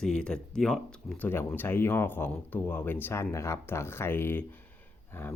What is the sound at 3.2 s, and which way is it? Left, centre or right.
Speech, left.